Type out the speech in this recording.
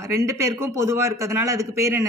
ரெண்டு பேருக்கும் பொதுவாக இருக்கிறதுனால அதுக்கு பேர் என்ன?